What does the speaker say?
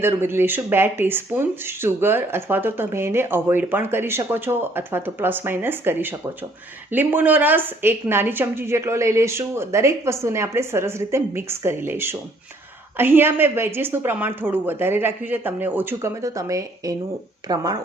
અંદર ઉમેરી લઈશું 2 ટીસ્પૂન સુગર, અથવા તો તમે એને અવોઇડ પણ કરી શકો છો અથવા તો પ્લસ માઇનસ કરી શકો છો. લીંબુનો રસ એક નાની ચમચી જેટલો લઈ લઈશું. દરેક વસ્તુને આપણે સરસ રીતે મિક્સ કરી લઈશું. અહીંયા મેં વેજીસનું પ્રમાણ થોડું વધારે રાખ્યું છે. તમને ઓછું ગમે તો તમે એનું પ્રમાણ.